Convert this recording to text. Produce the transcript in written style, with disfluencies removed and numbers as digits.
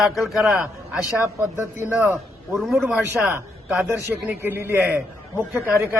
दाखल करा, अशा पद्धतीनं उर्मट भाषा कादर शेखने केलेली आहे. मुख्य कार्यकारी.